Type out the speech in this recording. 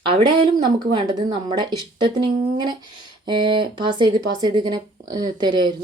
അവിടെ ആയാലും നമുക്ക് വേണ്ടത് നമ്മുടെ ഇഷ്ടത്തിന് ഇങ്ങനെ പാസ് ചെയ്ത് പാസ് ചെയ്ത് ഇങ്ങനെ തരുമായിരുന്നു.